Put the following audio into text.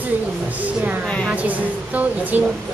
试一下，它其实都已经。